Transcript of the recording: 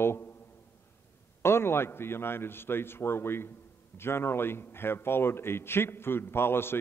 Unlike the United States, where we generally have followed a cheap food policy.